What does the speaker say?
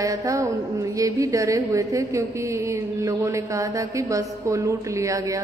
आया था। ये भी डरे हुए थे क्योंकि इन लोगों ने कहा था कि बस को लूट लिया गया।